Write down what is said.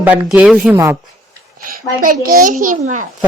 But gave him up. But gave him up.